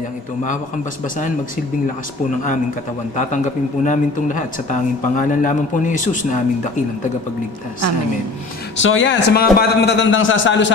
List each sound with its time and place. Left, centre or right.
3.8 s speech: centre
8.7 s a man's voice: left